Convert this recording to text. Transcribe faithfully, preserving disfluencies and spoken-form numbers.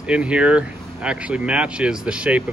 In here actually matches the shape of